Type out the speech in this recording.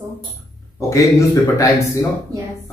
Okay, newspaper Times, you know. Yes.